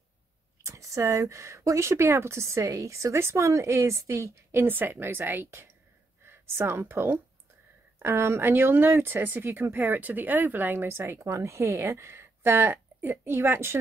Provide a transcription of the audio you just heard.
So what you should be able to see, so this one is the inset mosaic sample, and you'll notice if you compare it to the overlay mosaic one here that you